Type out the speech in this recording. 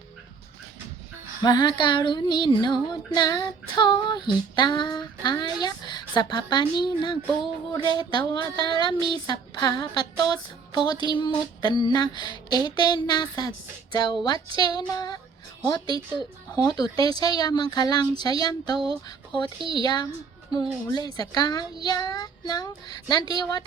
Mahākāruṇiko nātho hitāya sabbapāṇinaṃ pūretvā pāramī sabbā patto sambodhimuttamaṃ, etena saccavajjena hotu te jayamaṅgalaṃ. Jayanto bodhiyā mūle sakyānaṃ nandivaḍḍhano,